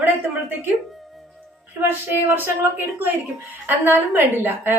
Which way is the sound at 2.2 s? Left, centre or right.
Right.